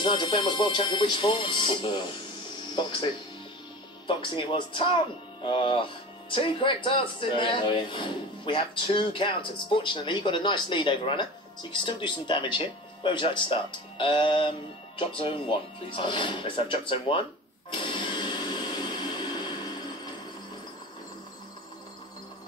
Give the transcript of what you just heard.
Nigel Benn was world champion which sports? Football. Boxing. Boxing it was. Tom! Two correct answers in there. Annoying. We have two counters. Fortunately, you've got a nice lead over Anna, so you can still do some damage here. Where would you like to start? Drop zone 1, please. Okay. Let's have drop zone 1.